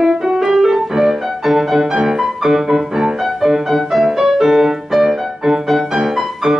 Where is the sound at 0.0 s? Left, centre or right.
Centre.